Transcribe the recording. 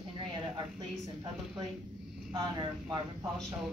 Henryetta are pleased and publicly honor Marvin Paul Shoulder.